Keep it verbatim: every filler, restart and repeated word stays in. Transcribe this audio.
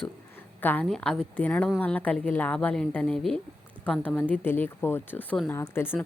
కానీ అవి తినడం వల్ల కలిగే లాభాలు ఏంటనేవి కొంతమంది తెలియకపోవచ్చు. సో నాకు తెలిసిన.